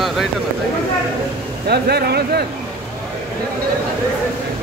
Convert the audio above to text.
Right అన్న, thank you. Sir, sir, Ramana sir.